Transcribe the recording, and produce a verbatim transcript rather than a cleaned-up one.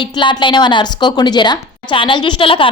ఇట్లా అట్లయినా మనం అరుసుకోకుండా జరా ఛానల్ చూసేటోళ్ళకి.